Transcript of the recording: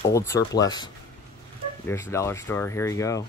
Old surplus. There's the dollar store. Here you go.